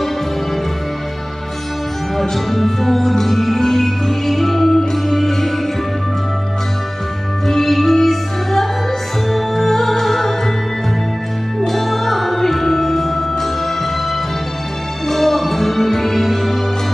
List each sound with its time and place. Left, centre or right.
2.3 s music: centre
7.4 s music: centre
11.6 s music: centre
15.0 s music: centre